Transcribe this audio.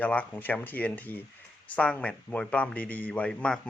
ลักษณ์ของแชมป์ TNT สร้างแมตช์มวยปล้ำดีๆ ไว้มาก